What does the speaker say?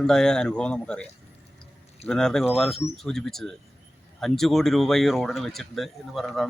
ഉണ്ടായ അനുഭവം നമുക്കറിയാം. ഇപ്പം നേരത്തെ ഗോപാലകൃഷ്ണൻ സൂചിപ്പിച്ചത് 5 കോടി രൂപ ഈ റോഡിന് വെച്ചിട്ടുണ്ട് എന്ന് പറഞ്ഞിട്ടാണ്.